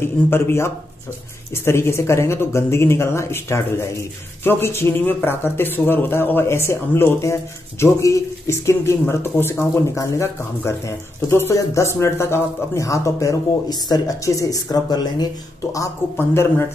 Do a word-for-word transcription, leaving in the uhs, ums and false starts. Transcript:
इन पर भी आप इस तरीके से करेंगे तो गंदगी निकलना स्टार्ट हो जाएगी, क्योंकि चीनी में प्राकृतिक शुगर होता है और ऐसे अम्ल होते हैं जो कि स्किन की मृत कोशिकाओं को निकालने का काम करते हैं। तो दोस्तों जब दस मिनट तक आप अपने हाथ और पैरों को इस तरह अच्छे से स्क्रब कर लेंगे तो आपको पंद्रह मिनट।